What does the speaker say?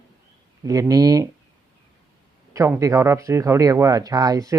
เหรียญนี้ ช่องที่เขารับซื้อเขาเรียกว่าชายเสื้อ